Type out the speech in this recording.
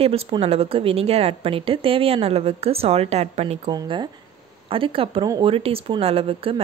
Table spoon அளவுக்கு vinegar add பண்ணிவிட்டு தேவையான அளவுக்கு சால்ட் ஆட் பண்ணிக்கோங்க. அதுக்கப்புறம் 1 டீஸ்பூன் அளவுக்கு.